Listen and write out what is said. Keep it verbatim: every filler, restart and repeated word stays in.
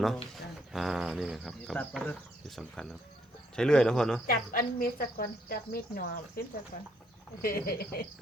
เนาะ อ่านี่ไงครับครับ ตัดมาเลย ที่สำคัญครับ ใช้เลื่อยนะพ่อเนาะ จับอันเม็ดซะก่อนจับเม็ดหนอขึ้นซะก่อน